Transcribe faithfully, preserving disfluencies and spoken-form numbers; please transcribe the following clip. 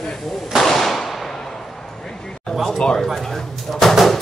Card.